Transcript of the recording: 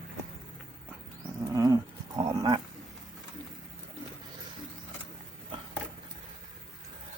หอมมาก